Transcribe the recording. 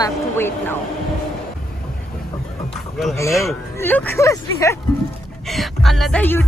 I have to wait now. Well, hello. Look who's here. Another